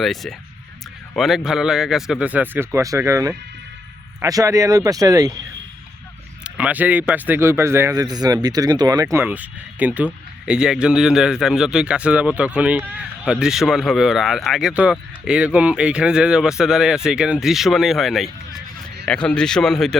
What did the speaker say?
দাঁড়াইছে। অনেক ভালো লাগা কাজ করতেছে আজকের কুয়াশার কারণে। আসো আরিয়ান, ওই পাশটা যাই। মাসের এই পাশ থেকে ওই পাশ দেখা যাইতেছে না, ভিতরে কিন্তু অনেক মানুষ, কিন্তু এই যে একজন দুজন দেখা যাচ্ছে। আমি যতই কাছে যাব তখনই দৃশ্যমান হবে ওরা। আর আগে তো এইরকম এইখানে যে যে অবস্থা দাঁড়িয়ে আছে, এখানে দৃশ্যমানই হয় নাই, এখন দৃশ্যমান হইতে।